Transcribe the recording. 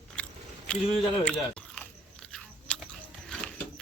কিছু কিছু জায়গায় হয়ে যায়।